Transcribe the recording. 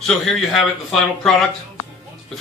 So here you have it, the final product. The